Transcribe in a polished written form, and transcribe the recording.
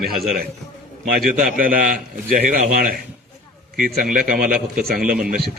हजर आहेत. माझे तर आपल्याला जाहीर आव्हान आहे की चांगल्या कामाला फक्त चांगलं म्हणणं शिका.